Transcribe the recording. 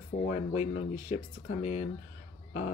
For and waiting on your ships to come in.